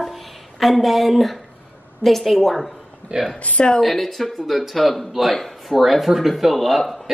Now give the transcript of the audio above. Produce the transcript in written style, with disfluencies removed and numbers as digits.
And then they stay warm. Yeah. So, and it took the tub like forever to fill up.